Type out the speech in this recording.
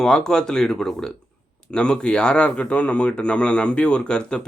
வாக்குவாதத்தில் ஈடுபடக்கூடாது. நமக்கு யாராக இருக்கட்டும், நம்மக்கிட்ட நம்மளை நம்பி ஒரு கருத்தை.